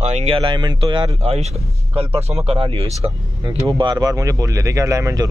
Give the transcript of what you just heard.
आएंगे अलाइनमेंट तो यार आयुष कल परसों में करा लियो इसका, क्योंकि वो बार बार मुझे बोल रहे थे कि अलाइनमेंट जरूर।